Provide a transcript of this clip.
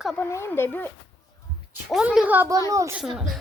Aboneyim de bir 11 abone olsunlar.